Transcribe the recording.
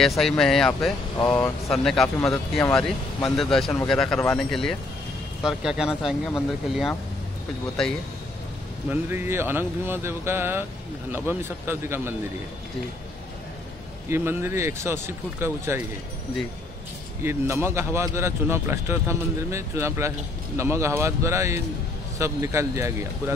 SI में है यहाँ पे और सर ने काफ़ी मदद की हमारी मंदिर दर्शन वगैरह करवाने के लिए। सर क्या कहना चाहेंगे मंदिर के लिए, आप कुछ बताइए। मंदिर ये अनंग भीमा देव का 9वीं शताब्दी का मंदिर है जी। ये मंदिर 180 फुट का ऊंचाई है जी। ये नमक हवा द्वारा चूना प्लास्टर था मंदिर में, चूना प्लास्टर नमक हवा द्वारा ये सब निकाल दिया गया पूरा।